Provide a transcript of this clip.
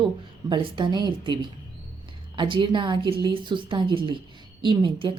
ಬಳಸ್ತಾನೇ ಇರ್ತೀವಿ. ಅಜೀರ್ಣ ಆಗಿರಲಿ, ಸುಸ್ತಾಗಿರಲಿ, ಈ ಮೆಂತ್ಯ.